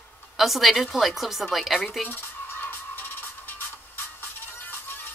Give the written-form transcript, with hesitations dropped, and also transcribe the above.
Oh, so they just put like clips of like everything?